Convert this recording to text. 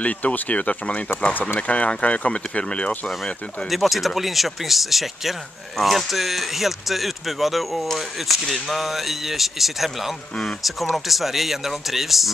Lite oskrivet eftersom han inte har platsat, men han kan ju ha kommit i fel miljö och sådär, man vet ju inte. Det är bara att titta på Linköpings tjecker. Ja. Helt utbuade och utskrivna i sitt hemland. Så kommer de till Sverige igen där de trivs.